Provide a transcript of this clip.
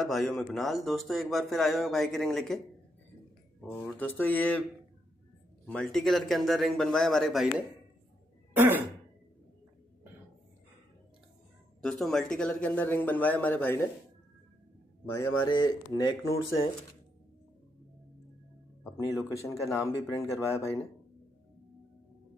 भाइयों में कुणाल। दोस्तों एक बार फिर आए हुए भाई की रिंग लेके। और दोस्तों ये मल्टी कलर के अंदर रिंग बनवाया हमारे भाई ने। दोस्तों मल्टी कलर के अंदर रिंग बनवाया हमारे भाई ने। भाई हमारे नेकनूर से हैं। अपनी लोकेशन का नाम भी प्रिंट करवाया भाई ने।